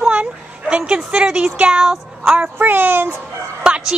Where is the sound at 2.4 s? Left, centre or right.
Right.